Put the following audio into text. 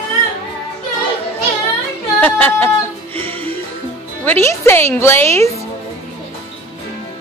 What are you saying, Blaze?